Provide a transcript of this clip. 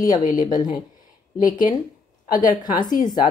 Available हैं। लेकिन अगर खांसी ज़्यादा